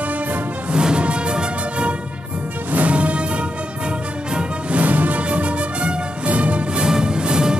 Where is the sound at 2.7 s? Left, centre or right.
Right.